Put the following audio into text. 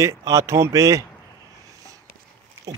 हाथों पे।